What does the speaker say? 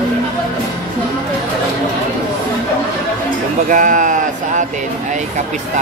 Kumbaga sa atin ay kapista.